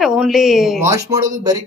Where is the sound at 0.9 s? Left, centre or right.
Centre.